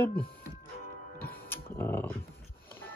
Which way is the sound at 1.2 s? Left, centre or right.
Centre.